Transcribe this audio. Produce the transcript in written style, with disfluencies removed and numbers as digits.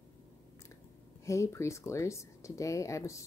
Hey preschoolers, today I have a